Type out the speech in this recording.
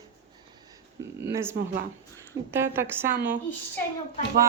Не змогла. Та так само. І ще не.